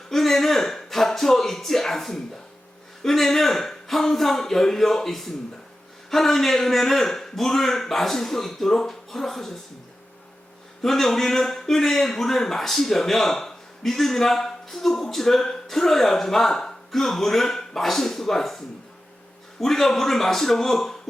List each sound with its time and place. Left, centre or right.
0.1 s a sound: centre
3.0 s a man's voice: centre
10.8 s a man's voice: centre